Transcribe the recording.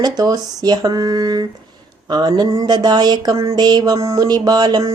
ಪ್ರಣತೋಸ್ಯಹಂ. ಆನಂದದಾಯಕಂ ದೇವಂ ಮುನಿಬಾಲಂ.